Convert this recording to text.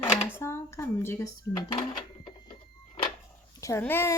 나와서 한 칸 움직였습니다. 저는.